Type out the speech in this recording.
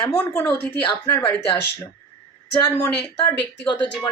এমন কোনো অতিথি আপনার বাড়িতে আসলো যার মনে তার ব্যক্তিগত জীবন।